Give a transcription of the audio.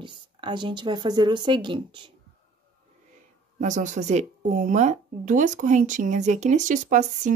A gente vai fazer o seguinte. Nós vamos fazer uma, duas correntinhas, e aqui neste espacinho